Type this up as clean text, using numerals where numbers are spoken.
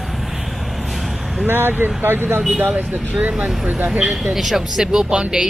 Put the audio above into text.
Imagine Cardinal Vidal is the chairman for the Heritage of Cebu Foundation.